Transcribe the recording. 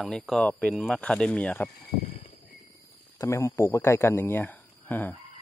นี้ก็เป็นมะคาเดเมียครับ ทำไมผมปลูกไว้ใกล้กันอย่างเงี้ย